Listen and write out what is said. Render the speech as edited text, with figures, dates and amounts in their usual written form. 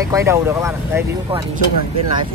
Quay đầu được các bạn ạ. Đây ví dụ các bạn hình dung này, bên lái.